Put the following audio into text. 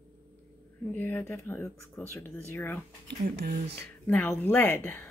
Yeah, it definitely looks closer to the 0. It does. Now, lead.